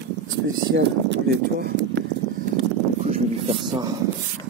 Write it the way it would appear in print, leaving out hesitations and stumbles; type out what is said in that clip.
Spécial tous les toits. Du coup, je vais lui faire ça.